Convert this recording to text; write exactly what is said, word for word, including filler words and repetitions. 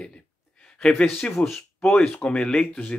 Revesti-vos, pois, como eleitos de